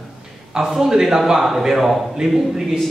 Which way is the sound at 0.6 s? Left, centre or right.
Centre.